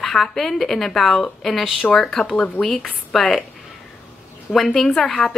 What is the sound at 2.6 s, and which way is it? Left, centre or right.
Speech, left.